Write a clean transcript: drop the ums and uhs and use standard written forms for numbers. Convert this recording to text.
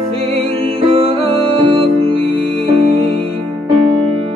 Think of me.